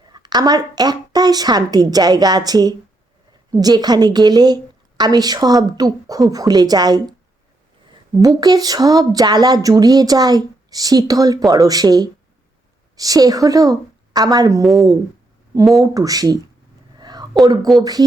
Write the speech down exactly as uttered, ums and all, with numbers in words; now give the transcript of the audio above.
আমার একটাই শান্তির জায়গা আছে, যেখানে গেলে আমি সব দুঃখ ভুলে যাই, বুকের সব জ্বালা জুড়িয়ে যায় শীতল পরশে। সে হলো আমার মৌ, মৌটুসি। ওর গভীর।